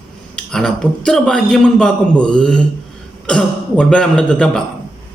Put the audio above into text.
ஆனால் புத்திர பாக்கியம்னு பார்க்கும்போது 9ஆம் இடத்தை தான் பார்க்கணும்.